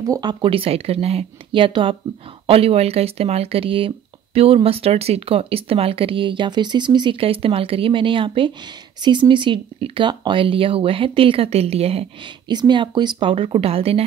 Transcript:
वो आपको डिसाइड करना है। या तो आप ऑलिव ऑयल का इस्तेमाल करिए, pure mustard seed का इस्तेमाल करिए, या फिर सीसमी सीड का इस्तेमाल करिए। मैंने यहाँ पे सीसमी सीड का ऑयल लिया हुआ है, तिल का तेल लिया है। इसमें आपको इस पाउडर को डाल देना।